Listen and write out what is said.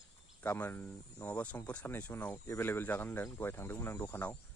गाबोन नङाबा समफोर साननैसो उनाव एभेलेबेल जागोन होनदों। दहाय थांदोंमोन आं दखानाव।